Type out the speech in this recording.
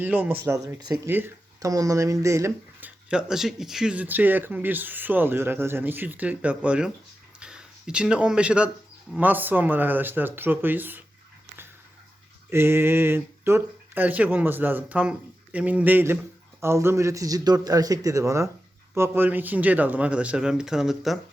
Olması lazım yüksekliği. Tam ondan emin değilim. Yaklaşık 200 litreye yakın bir su alıyor arkadaşlar. Yani 200 litrelik bir akvaryum. İçinde 15 adet masvan var arkadaşlar. Tropheus. 4 erkek olması lazım. Tam emin değilim. Aldığım üretici 4 erkek dedi bana. Bu akvaryumu ikinci el aldım arkadaşlar ben bir tanıdıktan.